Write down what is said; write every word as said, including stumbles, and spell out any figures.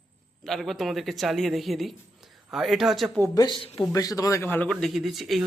আরেকবার তোমাদেরকে চালিয়ে দেখিয়ে দিই। আর এটা হচ্ছে পোপ বেস, পোপ বেসটা তোমাদেরকে ভালো করে দেখিয়ে দিচ্ছি। এই।